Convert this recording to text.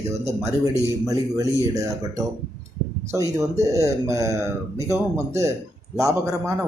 இது வந்து வெளியீடு ஆகட்டும். ஸோ இது வந்து மிகவும் வந்து லாபகரமான.